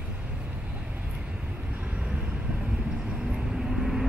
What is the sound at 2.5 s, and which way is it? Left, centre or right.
Vehicle, right.